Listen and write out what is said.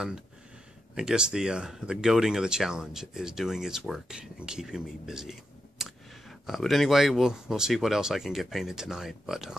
I guess the goading of the challenge is doing its work and keeping me busy. But anyway, we'll see what else I can get painted tonight. But